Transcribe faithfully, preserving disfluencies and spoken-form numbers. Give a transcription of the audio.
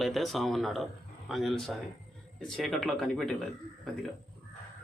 అయితే స్వామి ఉన్నాడు, ఆంజనేయ స్వామి. చీకట్లో కనిపించలేదు కొద్దిగా.